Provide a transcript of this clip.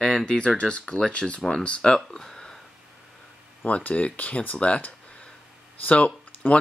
And these are just Glitchedz ones. Oh, want to cancel that. So